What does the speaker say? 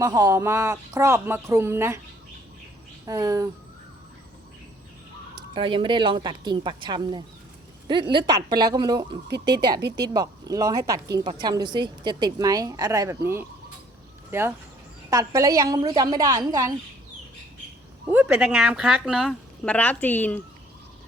มาห่อมาครอบมาคลุมนะ เออ เรายังไม่ได้ลองตัดกิ่งปักชำเลย หรือตัดไปแล้วก็ไม่รู้พี่ติ๊ดเนี่ยพี่ติ๊ดบอกลองให้ตัดกิ่งปักชำดูซิจะติดไหมอะไรแบบนี้ เดี๋ยว ตัดไปแล้วยังก็ไม่รู้จำไม่ได้เหมือนกัน อุ้ยเป็นตะงามคักเนาะมะระจีน